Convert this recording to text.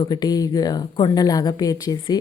ఒకటి కొండలాగా పేర్చేసి.